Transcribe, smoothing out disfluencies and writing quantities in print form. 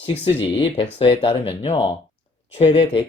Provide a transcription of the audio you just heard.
6G 백서에 따르면요. 최대